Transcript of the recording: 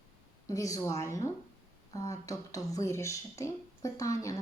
Візуально, тобто вирішити питання.